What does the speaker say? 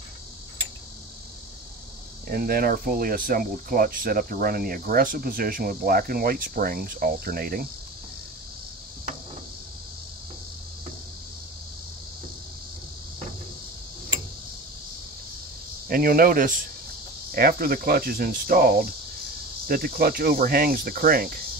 And then our fully assembled clutch set up to run in the aggressive position with black and white springs alternating. And you'll notice after the clutch is installed that the clutch overhangs the crank.